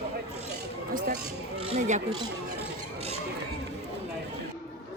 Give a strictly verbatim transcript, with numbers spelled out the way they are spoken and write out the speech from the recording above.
Ось так. Не дякуйте.